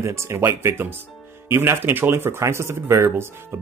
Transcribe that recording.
And white victims. Even after controlling for crime-specific variables, the